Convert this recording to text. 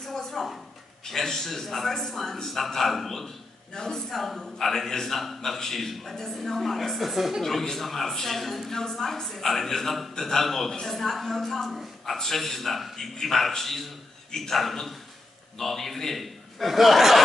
So what's wrong? Pierwszy The first one zna Talmud, knows Talmud, ale nie zna marksizmu. But doesn't know Marxism. Drugi zna marksizm, Second knows Marxism, ale nie zna Talmudu. But does not know Talmud. A trzeci zna i marksizm, i Talmud, no on Jewrej.